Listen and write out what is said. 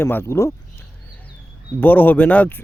মাছগুলো বড় হবে না।